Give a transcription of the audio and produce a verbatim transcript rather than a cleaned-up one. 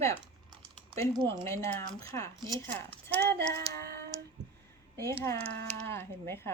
แบบ เป็นห่วงในน้ำค่ะ นี่ค่ะชาดา นี่ค่ะ เห็นไหมคะ